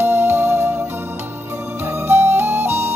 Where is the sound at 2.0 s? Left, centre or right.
Right.